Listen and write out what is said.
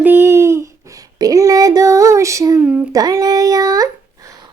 പിള്ളദോഷം കളയാൻ.